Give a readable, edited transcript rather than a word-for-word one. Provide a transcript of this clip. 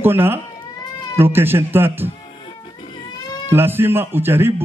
Kuna location tatu, lazima ujaribu.